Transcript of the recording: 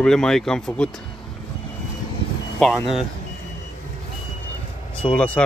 Problema e că am făcut pană. S-o lăsat.